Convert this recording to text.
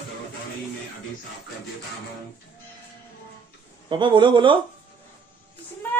पापा बोलो बोलो।